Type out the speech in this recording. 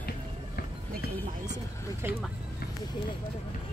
你企埋先，你企埋，你企嚟嗰度。